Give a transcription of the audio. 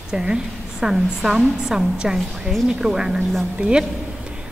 ចាសន្សំសំចៃ។ OK អ្នកគ្រូអានម្ដងទៀត។